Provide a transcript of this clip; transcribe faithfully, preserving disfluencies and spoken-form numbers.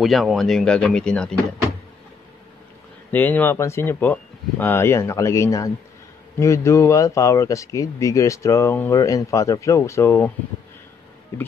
Dyan kung ano yung gagamitin natin dyan. Then, mapapansin nyo po, uh, yan, nakalagay na new dual power cascade, bigger, stronger, and faster flow. So, ibig